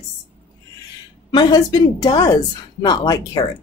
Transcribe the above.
My husband does not like carrots.